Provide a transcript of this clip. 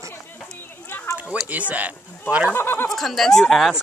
What is that? Butter? It's condensed. You ask.